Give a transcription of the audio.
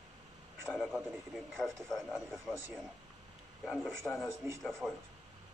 Steiner konnte nicht genügend Kräfte für einen Angriff massieren. Der Angriff Steiner ist nicht erfolgt.